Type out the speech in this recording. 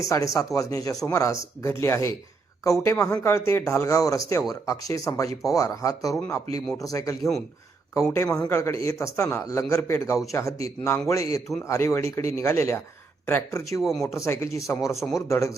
7:30 वाजण्याच्या सुमारास घडली आहे. कवठे महांकाळ ते ढालगाव रस्त्यावर अक्षय संभाजी पवार हा तरुण आपली मोटरसायकल घेऊन कवठे महांकाळकडे येत असताना लंगरपेठ गावच्या हद्दीत नांगोळे येथून आरेवाडीकडे निघालेल्या ट्रॅक्टरची व मोटरसायकलची समोरासमोर धडक.